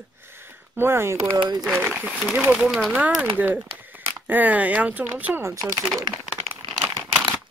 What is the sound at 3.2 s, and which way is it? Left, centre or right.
Speech, right.